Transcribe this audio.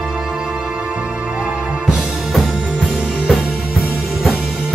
(no speech)